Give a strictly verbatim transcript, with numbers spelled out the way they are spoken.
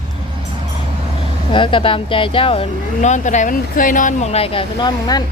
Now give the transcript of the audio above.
เออก็ตามใจเจ้านอนตัวใดมันเคยนอนหม่องใดก็คือนอนหม่องนั้น